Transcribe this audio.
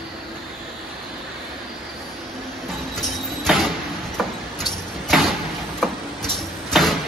(no speech)